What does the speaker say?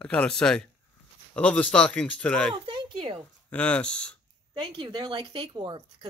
I gotta say, I love the stockings today. Oh, thank you. Yes. Thank you. They're like fake warmth because